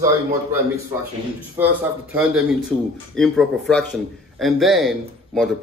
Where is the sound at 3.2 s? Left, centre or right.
Centre.